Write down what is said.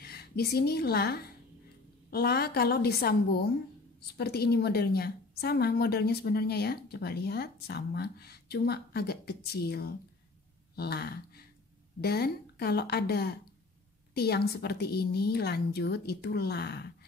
Di sini la kalau disambung seperti ini modelnya. Sama modelnya sebenarnya ya. Coba lihat, sama, cuma agak kecil. La. Dan kalau ada tiang seperti ini lanjut itu la.